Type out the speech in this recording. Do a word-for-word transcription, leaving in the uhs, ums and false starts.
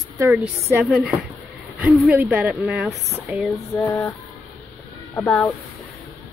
thirty-seven. I'm really bad at maths. Is uh, about.